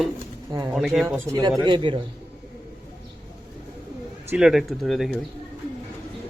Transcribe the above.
অনেকেই পছন্দ করে। বের হয়। চিলাটা একটু ধরে দেখি ভাই।